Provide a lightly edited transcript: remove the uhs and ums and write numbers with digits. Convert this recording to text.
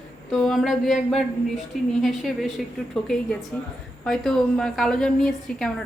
তো আমরা দু একবার মিষ্টি নিয়ে এসে বেশ একটু ঠকেই গেছি। হয়তো কালো জাম নিয়ে এসেছি, কেমন।